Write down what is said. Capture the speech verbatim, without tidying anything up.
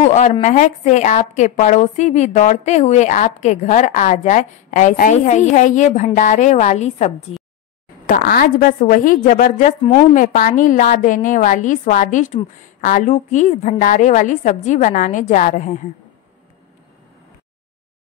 और महक से आपके पड़ोसी भी दौड़ते हुए आपके घर आ जाए, ऐसी है, है ये भंडारे वाली सब्जी। तो आज बस वही जबरदस्त मुंह में पानी ला देने वाली स्वादिष्ट आलू की भंडारे वाली सब्जी बनाने जा रहे हैं।